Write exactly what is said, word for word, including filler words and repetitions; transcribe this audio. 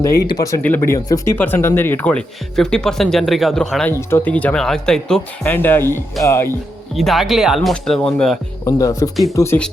Eighty percent ಇಲ್ಲ ಬಿಡಿ, ಒಂದು ಫಿಫ್ಟಿ ಪರ್ಸೆಂಟ್ ಅಂದರೆ ಇಟ್ಕೊಳ್ಳಿ, ಫಿಫ್ಟಿ ಪರ್ಸೆಂಟ್ ಜನರಿಗಾದರೂ ಹಣ ಇಷ್ಟೊತ್ತಿಗೆ ಜಮೆ ಆಗ್ತಾ ಇತ್ತು. ಆ್ಯಂಡ್ ಇದಾಗಲೇ ಆಲ್ಮೋಸ್ಟ್ ಒಂದು ಒಂದು fifty to six.